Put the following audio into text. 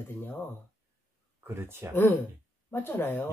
거든요. 그렇지요. 응, 맞잖아요.